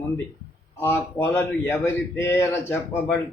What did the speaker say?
ఉంది. ఆ కొలను ఎవరి పేర చెప్పబడు?